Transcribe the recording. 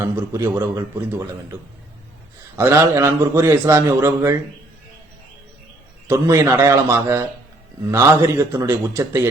அன்பிற்குரிய உறவுகள் புரிந்து கொள்ள வேண்டும். அதனால் என் அன்பிற்குரிய இஸ்லாமிய உறவுகள், தொன்மையின் அடையாளமாக நாகரிகத்தினுடைய உச்சத்தை.